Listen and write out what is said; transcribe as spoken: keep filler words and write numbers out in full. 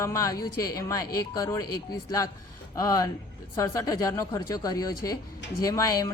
આવ્યું છે એમાં એક કરોડ એકવીસ લાખ સડસઠ હજારનો ખર્ચો કર્યો છે, જેમાં એમણે.